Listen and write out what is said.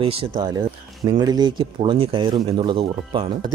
ആവേശത്താൽ നിങ്ങളിലേക്ക് പുളഞ്ഞു കയറും എന്നുള്ളത് ഉറപ്പാണ്.